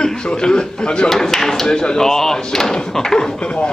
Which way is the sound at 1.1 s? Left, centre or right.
Centre.